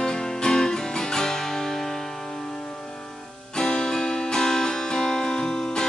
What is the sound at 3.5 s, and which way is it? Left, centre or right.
Music, centre.